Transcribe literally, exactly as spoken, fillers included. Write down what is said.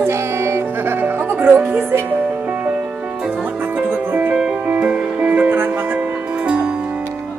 Kok kok grogi sih? Semua aku juga grogi. Gemeteran banget.